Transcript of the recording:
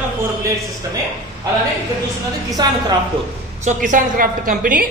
4 blade సిస్టమే. అలానే ఇక్కడ చూస్తున్నది Kisan craft. So Kisan craft company.